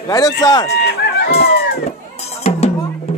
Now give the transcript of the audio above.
Gaidok sir.